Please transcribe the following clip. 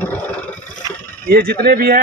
ये जितने भी हैं।